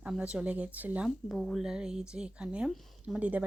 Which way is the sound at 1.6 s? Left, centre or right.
Centre.